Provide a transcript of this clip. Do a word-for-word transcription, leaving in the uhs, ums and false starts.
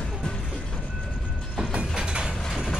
(no speech)